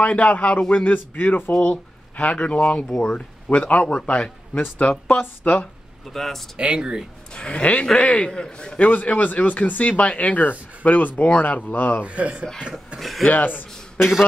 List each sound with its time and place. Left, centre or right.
0.0 s a man's voice: left
1.6 s a man's voice: left
5.2 s speech: left
6.1 s speech: centre
6.6 s speech: centre
7.3 s a man's voice: centre
8.3 s a man's voice: centre
8.7 s speech: left
12.0 s speech: right
13.0 s speech: centre
13.3 s speech: left